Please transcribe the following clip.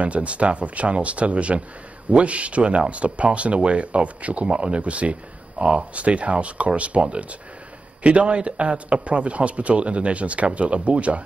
And staff of Channels Television wish to announce the passing away of Chukwuma Onuekwusi, our State House correspondent. He died at a private hospital in the nation's capital, Abuja,